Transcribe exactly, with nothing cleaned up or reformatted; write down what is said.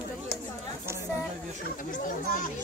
Которые иногда вешают вверх ногами.